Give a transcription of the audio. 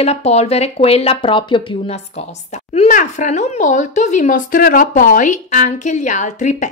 La polvere, quella proprio più nascosta. Ma fra non molto vi mostrerò poi anche gli altri.